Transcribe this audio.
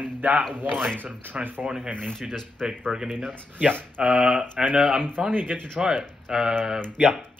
That wine sort of transformed him into this big Burgundy nut. Yeah. And I'm finally get to try it. Yeah.